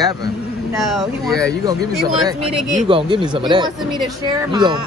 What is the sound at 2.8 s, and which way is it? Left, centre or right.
Speech, centre.